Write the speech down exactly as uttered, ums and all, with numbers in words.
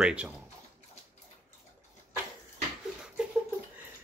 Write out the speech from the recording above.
Rachel.